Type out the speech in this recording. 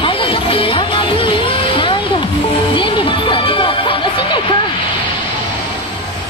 難易度、準備はそれじゃあ楽しんでいこう。